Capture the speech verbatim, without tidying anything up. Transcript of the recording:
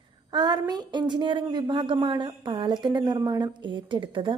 Army engineering വിഭാഗമാണ് പാലത്തിന്റെ നിർമ്മാണം ഏറ്റെടുത്തത്.